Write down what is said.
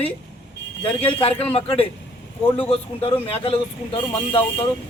జరిగేది కార్యక్రమం అక్కడే. కోళ్ళు కోసుకుంటారు, మేకలు కోసుకుంటారు, మందు తాగుతారు.